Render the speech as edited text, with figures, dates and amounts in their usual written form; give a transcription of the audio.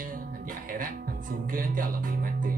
Di akhirat, dalam syurga nanti Allah beri mata.